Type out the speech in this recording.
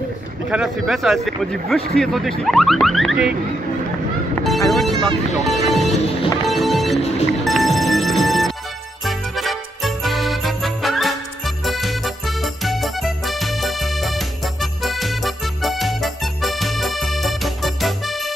Die kann das viel besser als wir. Und die wischt hier so durch die Gegend. Ein Ründchen macht sie noch.